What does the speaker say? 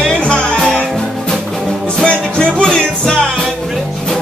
Hide. It's when you're crippled inside.